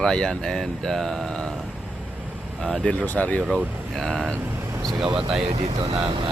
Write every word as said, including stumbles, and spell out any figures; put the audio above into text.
Ryan and uh, uh, Del Rosario Road. Yan. Sagawa tayo dito ng